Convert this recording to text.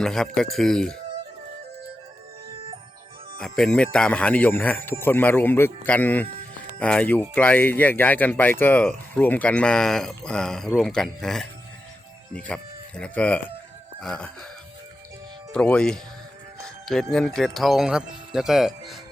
นะครับก็คือ เป็นเมตตามหานิยมนะฮะทุกคนมารวมด้วยกัน อยู่ไกลแยกย้ายกันไปก็รวมกันมา รวมกันนะฮะ นี่ครับแล้วก็ โปรย เกล็ดเงินเกล็ดทองครับ แล้วก็